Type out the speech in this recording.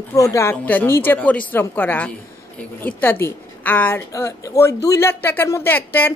Product, নিজে পরিশ্রম করা ইত্যাদি। আর ওই 2 লাখ টাকার মধ্যে একটা।